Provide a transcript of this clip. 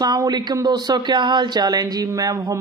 अस्सलाम दोस्तों, क्या हाल चाल है जी। मैं मोहम्मद।